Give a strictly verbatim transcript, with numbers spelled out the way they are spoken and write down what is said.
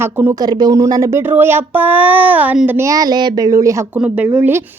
ಹಾಕುನು ಕರಿಬೇವುನು. ನನ್ನ ಬಿಡ್ರು ಯಪ್ಪ ಅಂದ ಮ್ಯಾಲೆ ಬೆಳ್ಳುಳ್ಳಿ ಹಾಕುನು. ಬೆಳ್ಳುಳ್ಳಿ.